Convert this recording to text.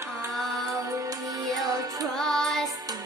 I will trust.